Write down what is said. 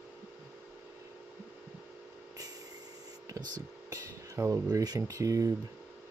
That's the calibration cube.